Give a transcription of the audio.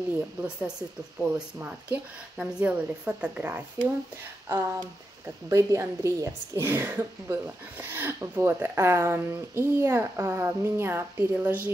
Бластоцисту в полость матки, нам сделали фотографию, как Бэби Андреевский было. Вот. И меня переложили.